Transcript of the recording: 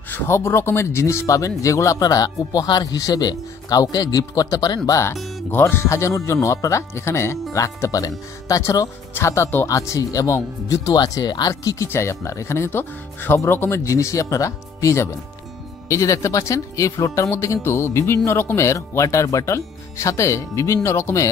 সব রকমের জিনিস পাবেন, যেগুলো আপনারা উপহার হিসেবে কাউকে গিফট করতে পারেন বা ঘর সাজানোর জন্য আপনারা এখানে রাখতে পারেন। তাছাড়াও ছাতা তো আছেই এবং জুতো আছে, আর কি কি চাই আপনার, এখানে কিন্তু সব রকমের জিনিসই আপনারা পেয়ে যাবেন। এই যে দেখতে পাচ্ছেন, এই ফ্লোরটার মধ্যে কিন্তু বিভিন্ন রকমের ওয়াটার বটল, সাথে বিভিন্ন রকমের।